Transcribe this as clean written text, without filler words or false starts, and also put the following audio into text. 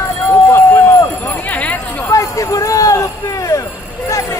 Opa, foi mal. Linha reta, João. Vai segurando, filho!